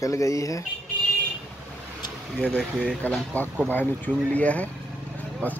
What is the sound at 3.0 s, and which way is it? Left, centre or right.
Speech, centre.